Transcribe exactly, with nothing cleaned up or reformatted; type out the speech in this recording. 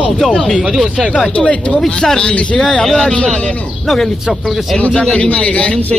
Topi. Ma tu lo sai No, tu metti come pizzarrisi, eh, allora no, che li zoccolo che si È l'unico animale che non si.